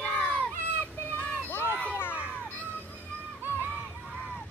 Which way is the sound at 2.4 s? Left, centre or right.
Left.